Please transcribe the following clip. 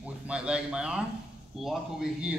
With my leg and my arm, lock over here.